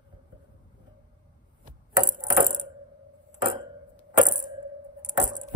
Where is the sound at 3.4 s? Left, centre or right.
Centre.